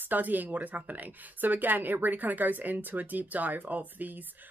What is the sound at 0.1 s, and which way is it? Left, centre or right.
Speech, right.